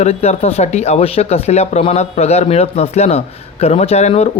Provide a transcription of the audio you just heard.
चरितार्थासाठी आवश्यक असलेल्या प्रमाणात पगार मिळत नसल्यानं कर्मचाऱ्यांवर.